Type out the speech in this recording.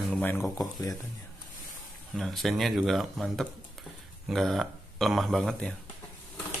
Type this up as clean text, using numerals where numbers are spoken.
Lumayan kokoh kelihatannya. Nah, sennya juga mantep, nggak lemah banget ya.